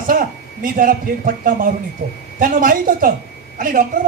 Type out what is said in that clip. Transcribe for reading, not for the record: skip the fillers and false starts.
असा मी जरा फेरफटका मारून येतो. त्यांना माहित होतं. आणि डॉक्टर.